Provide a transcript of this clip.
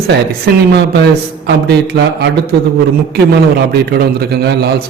சரி, cinema bus அப்டேட்ல அடுத்தது ஒரு முக்கியமான ஒரு அப்டேட்டோட வந்திருக்குங்க. லால்.